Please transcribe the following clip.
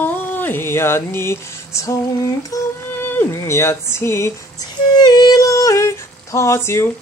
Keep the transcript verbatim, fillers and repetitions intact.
人兒，從今日始，痴淚他朝。